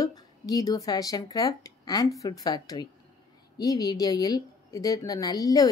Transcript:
Geethu fashion craft and food factory. ഈ വീഡിയോയിൽ ഇത് നല്ല